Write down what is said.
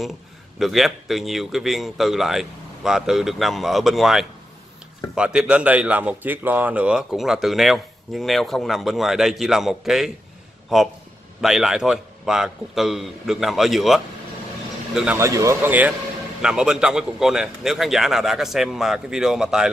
Được ghép từ nhiều cái viên từ lại và từ được nằm ở bên ngoài. Và tiếp đến đây là một chiếc loa nữa cũng là từ neo, nhưng neo không nằm bên ngoài, đây chỉ là một cái hộp đậy lại thôi và cục từ được nằm ở giữa. Được nằm ở giữa có nghĩa nằm ở bên trong cái cụm côn này. Nếu khán giả nào đã có xem mà cái video mà Tài.